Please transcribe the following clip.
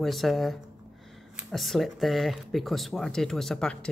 Was a slit there because what I did was I backed